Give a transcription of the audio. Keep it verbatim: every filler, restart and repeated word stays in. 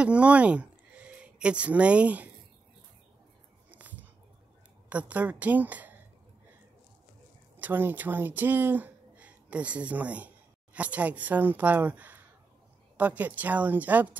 Good morning. It's May the thirteenth, twenty twenty-two. This is my hashtag sunflower bucket challenge update.